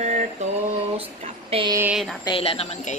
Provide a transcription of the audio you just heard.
Toast, kape, Nutella naman kayo.